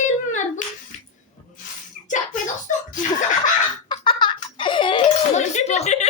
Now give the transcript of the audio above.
Değil bunlar. Çak be dostum. Ama biz bak.